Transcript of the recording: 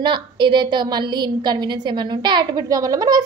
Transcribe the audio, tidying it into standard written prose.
ఏదైతే మళ్ళీ ఇన్కన్వీనియన్స్ ఏమైనా ఉంటే అట్రిబ్యూట్ గ్రామర్లో మనం.